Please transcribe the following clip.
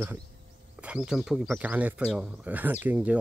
3,000포기밖에 안 했어요. 굉장히.